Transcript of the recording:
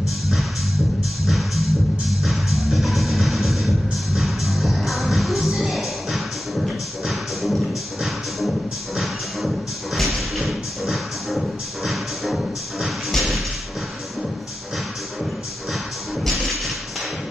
I'm losing it.